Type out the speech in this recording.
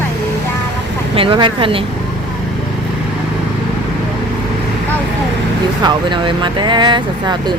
แม่นว่าแพทย์คันนี้ อยู่เขาไปหน่อยมาแต่เช้าๆตื่น